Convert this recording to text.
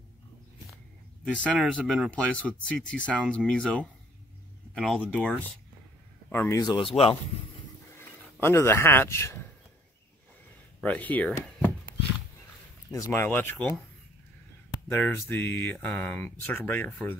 The centers have been replaced with CT Sounds Mezo, and all the doors are Mezo as well. Under the hatch, right here, is my electrical. There's the circuit breaker for